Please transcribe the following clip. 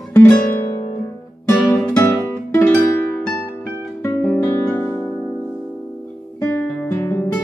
(no speech)